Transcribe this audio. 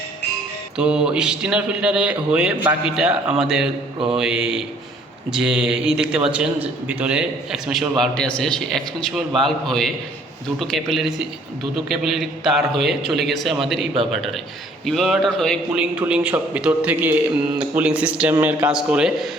তো স্টিনার ফিল্টারে হয়ে বাকিটা আমাদের ওই যে দেখতে পাচ্ছেন ভিতরে এক্সপেন্সিবল বাল্বটি আছে, সেই এক্সপেন্সিবল বাল্ব হয়ে দুটো ক্যাপিলারি তার হয়ে চলে গেছে আমাদের ইভাপোরেটরে। ইভাপোরেটর হয়ে কুলিং টুলিং সব ভিতর থেকে কুলিং সিস্টেমের কাজ করে।